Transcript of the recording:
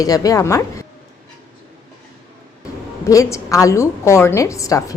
যাবে আমার ভেজ আলু কর্নের স্টাফিং।